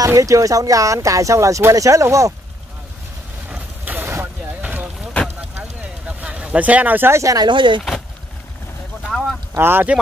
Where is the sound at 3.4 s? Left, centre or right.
Right.